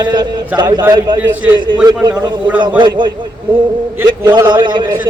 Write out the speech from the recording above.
જાવેદભાઈ witness છે. કોઈ પણ નાનો પ્રોગ્રામ હોય, હું એક કોલ આવે કે મેસેજ.